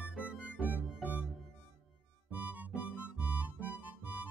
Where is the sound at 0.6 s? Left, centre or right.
Right.